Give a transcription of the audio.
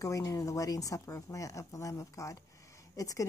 Going into the wedding supper of the Lamb of God. It's going